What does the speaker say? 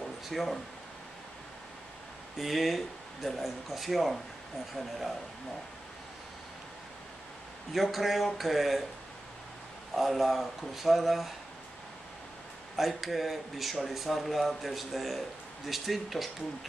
Revolución y de la educación en general, ¿no? Yo creo que a la cruzada hay que visualizarla desde distintos puntos.